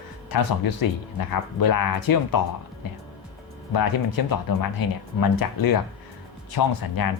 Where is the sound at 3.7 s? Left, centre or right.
Left.